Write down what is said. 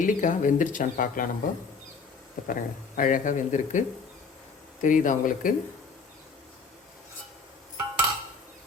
நெல்லிக்காய் வெந்துருச்சான்னு பார்க்கலாம் நம்ம. இதை பாருங்கள், அழகாக வெந்திருக்கு. தெரியுதா உங்களுக்கு?